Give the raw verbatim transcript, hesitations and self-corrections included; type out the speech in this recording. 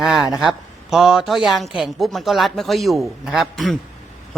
อ่านะครับ พอท่อยางแข็งปุ๊บมันก็รัดไม่ค่อยอยู่นะครับ